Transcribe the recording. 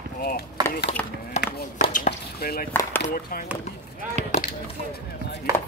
Oh, beautiful, man. Play like 4 times a week. Beautiful.